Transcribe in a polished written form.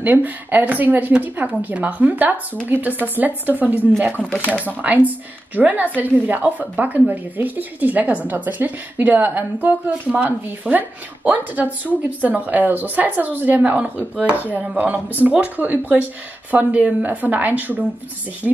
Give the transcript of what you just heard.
Nehmen. Deswegen werde ich mir die Packung hier machen. Dazu gibt es das letzte von diesen Mehrkornbrötchen. Da ist noch eins drin. Das werde ich mir wieder aufbacken, weil die richtig, richtig lecker sind tatsächlich. Wieder Gurke, Tomaten wie vorhin. Und dazu gibt es dann noch so Salsa-Soße, die haben wir auch noch übrig. Hier haben wir auch noch ein bisschen Rotkohl übrig von der Einschulung. Ich liebe